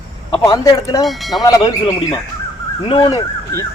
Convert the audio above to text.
அப்போ அந்த இடத்துல நம்மளால பதில் சொல்ல முடியுமா? இன்னொன்று.